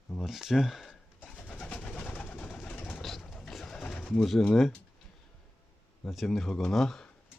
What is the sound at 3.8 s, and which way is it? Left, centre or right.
Pigeon, centre.